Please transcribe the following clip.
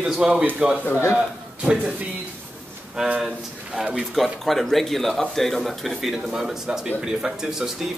As well, we've got Twitter feed, and we've got quite a regular update on that Twitter feed at the moment, so that's been pretty effective. So Steve.